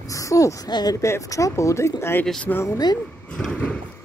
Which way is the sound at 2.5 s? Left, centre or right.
Left.